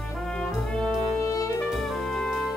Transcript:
(no speech)